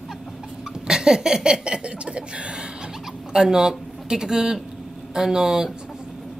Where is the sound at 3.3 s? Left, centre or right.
Centre.